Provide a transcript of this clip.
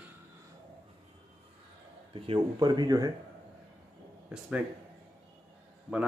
देखिए ऊपर भी जो है इसमें बना।